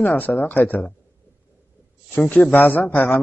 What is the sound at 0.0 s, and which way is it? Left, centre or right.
Speech, left.